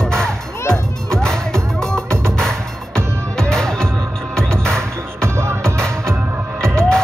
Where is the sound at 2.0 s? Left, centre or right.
Right.